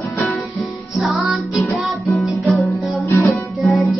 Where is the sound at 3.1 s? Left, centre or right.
Left.